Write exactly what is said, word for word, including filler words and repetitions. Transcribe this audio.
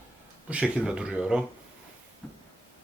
Bu şekilde duruyorum.